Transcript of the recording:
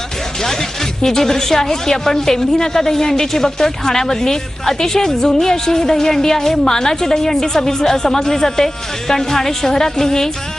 ही जी दृश्य आहेत ती आपण टेंभी नाका दहीहंडीची बघतोय. ठाण्यामधली अतिशय जुनी अशी ही दहीहंडी आहे. मानाची दहीहंडी समजली जाते, कारण ठाणे शहरातली ही.